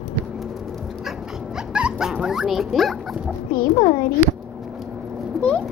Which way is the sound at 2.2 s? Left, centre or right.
Centre.